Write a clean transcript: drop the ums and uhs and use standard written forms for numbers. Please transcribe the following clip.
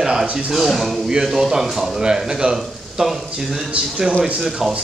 啦，其实我们5月多段考，对不对？那个其实最后一次考试。